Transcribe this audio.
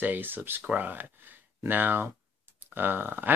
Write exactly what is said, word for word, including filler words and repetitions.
Say subscribe. Now, uh, I